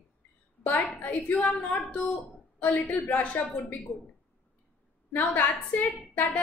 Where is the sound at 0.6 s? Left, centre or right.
Left.